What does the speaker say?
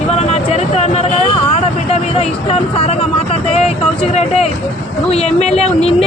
ఇవాళ నా చరిత్ర అన్నారు కదా, ఆడబిడ్డ మీద ఇష్టానుసారంగా మాట్లాడితే కౌశిక్ రెడ్డి నువ్వు ఎమ్మెల్యే, నిన్నే.